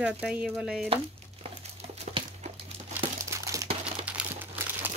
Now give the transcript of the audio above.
जाता है ये वाला इयरिंग।